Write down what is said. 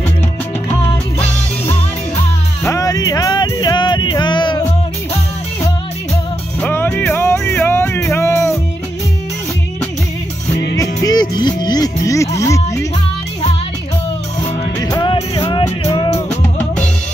Hari, hari, hari, hari, Hari, hari, hari, hari. Hari, hari, hari, hari. Hari, hari, hari, ho. Hari, hari, hari, ho.